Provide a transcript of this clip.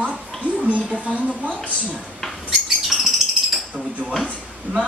You need to find the one sheet. The what?